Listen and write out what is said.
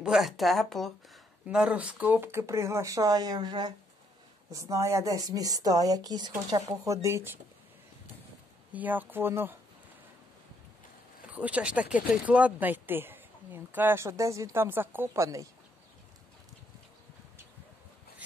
Буде тепло, на розкопки приглашає вже. Знає десь міста якісь, хоче походити. Як воно. Хоче ж таки той клад знайти. Він каже, що десь він там закопаний.